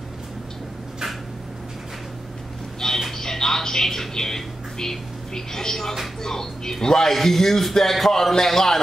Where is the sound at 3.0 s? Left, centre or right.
Centre.